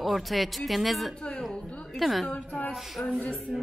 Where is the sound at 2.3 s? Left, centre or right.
Left.